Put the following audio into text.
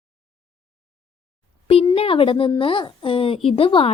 പിന്നെ അവിടെ നിന്ന് ഇത്.